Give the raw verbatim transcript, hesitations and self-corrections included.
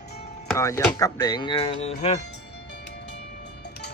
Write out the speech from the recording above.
Rồi giờ cấp điện ha.